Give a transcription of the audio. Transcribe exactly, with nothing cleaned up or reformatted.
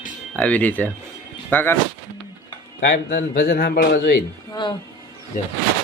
આવી રીતે કાકા કાયમ તને ભજન સાંભળવા જોઈએ ને? હા. જો.